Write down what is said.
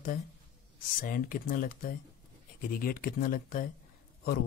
है, सैंड कितना लगता है, एग्रीगेट कितना लगता है और।